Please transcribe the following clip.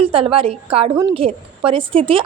तलवारी काढून घेत परिस्थिती.